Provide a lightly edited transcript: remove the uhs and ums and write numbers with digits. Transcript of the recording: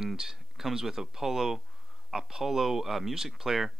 And comes with Apollo music player.